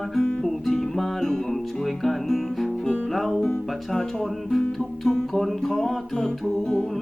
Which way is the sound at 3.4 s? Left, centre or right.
Centre.